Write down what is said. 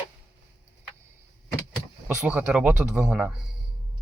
Послухати роботу двигуна.